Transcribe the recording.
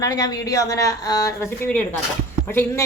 ഞാൻ വീഡിയോ അങ്ങനെ recipe video എടുക്കാത്തത്. പക്ഷേ ഇന്ന്.